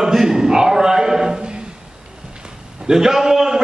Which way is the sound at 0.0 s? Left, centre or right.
Centre.